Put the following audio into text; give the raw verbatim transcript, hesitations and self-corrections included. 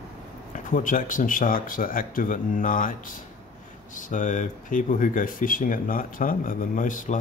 Port Jackson sharks are active at night, so people who go fishing at night time are the most likely.